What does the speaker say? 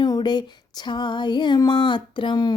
ഛായ മാത്രം.